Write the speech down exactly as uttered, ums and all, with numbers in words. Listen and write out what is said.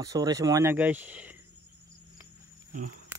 Sore semuanya guys.